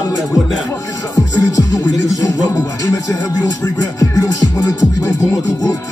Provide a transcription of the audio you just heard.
Like what now? Folks in the jungle where niggas don't rumble. Aim at your head, we don't spray ground. We don't shoot 1 or 2, we gon' go on the road.